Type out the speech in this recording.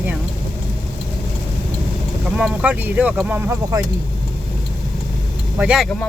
หยัง กระหม่อมเขาดีหรือว่ากระหม่อมเขาบ่ค่อยดี บ่ย้ายกระหม่อม